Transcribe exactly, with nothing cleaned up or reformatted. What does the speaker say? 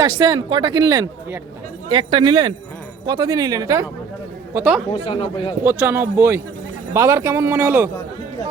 আসছেন, কয়টা কিনলেন? একটা নিলেন। কতদিন নিলেন এটা? কত? পঁচানব্বই। বাজার কেমন মনে হলো?